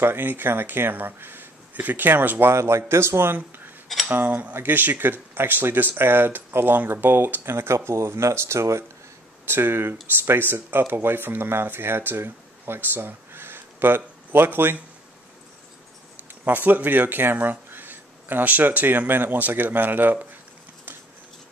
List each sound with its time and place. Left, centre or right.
0.0 s speech: right
2.5 s speech: right
7.4 s speech: right
9.5 s speech: right
16.4 s speech: right